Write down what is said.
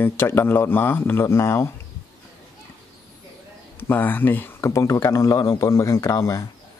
យើងចុច download មក download now។ បាទនេះកំពុងធ្វើការ download បងប្អូនមើលខាងក្រោមបាទ។